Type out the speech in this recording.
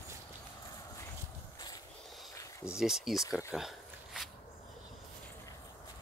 Здесь искорка.